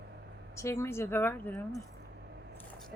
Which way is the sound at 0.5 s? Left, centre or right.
Centre.